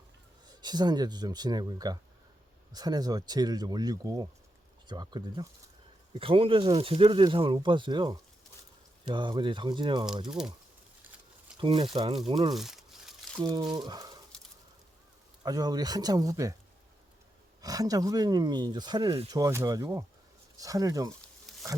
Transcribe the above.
시산제도 좀 지내고, 그러니까 산에서 제를 좀 올리고 이렇게 왔거든요. 강원도에서는 제대로 된 산을 못 봤어요. 야, 근데 당진에 와가지고 동네산 오늘 그 아주 우리 한참 후배님이 이제 산을 좋아하셔가지고 산을 좀.